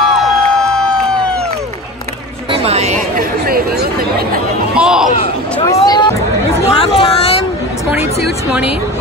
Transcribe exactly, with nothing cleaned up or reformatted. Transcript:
We might. Maybe. Oh! Twisted. Halftime, twenty-two twenty.